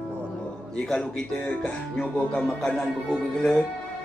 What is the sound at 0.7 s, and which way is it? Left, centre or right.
Speech, centre.